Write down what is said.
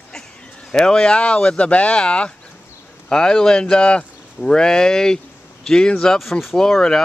Here we are with the bear. Hi, Linda, Ray, Jean's up from Florida.